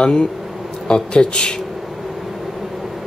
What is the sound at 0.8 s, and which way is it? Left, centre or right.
Speech, left.